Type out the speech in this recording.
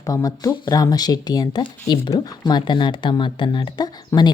ಮತ್ತು ರಾಮಶೆಟ್ಟಿ ಅಂತ ಇಬ್ಬರು ಮಾತನಾಡ್ತಾ ಮಾತನಾಡ್ತಾ ಮನೆ.